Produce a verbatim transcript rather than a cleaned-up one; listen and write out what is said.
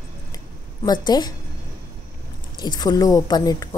ಮತ್ತು ಇದು full open ಇಟ್ಕೊ.